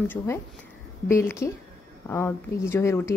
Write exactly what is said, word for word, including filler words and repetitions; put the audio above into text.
जो है बेल के ये जो है रोटी।